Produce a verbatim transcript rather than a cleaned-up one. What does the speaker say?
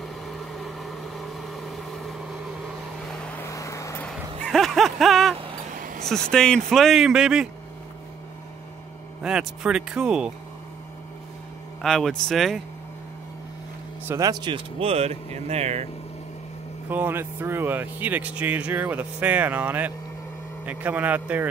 Sustained flame, baby! That's pretty cool, I would say. So that's just wood in there, pulling it through a heat exchanger with a fan on it, and coming out there.